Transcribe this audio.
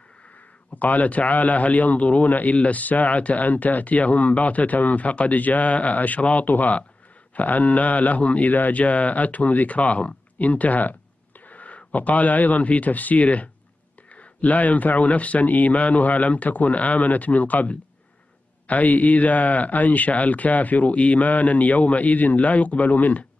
وقال تعالى: هل ينظرون إلا الساعة أن تأتيهم بغتة فقد جاء أشراطها فأنى لهم إذا جاءتهم ذكراهم. انتهى. وقال أيضا في تفسيره: لا ينفع نفسا إيمانها لم تكن آمنت من قبل، أي إذا أنشأ الكافر إيمانا يومئذ لا يقبل منه.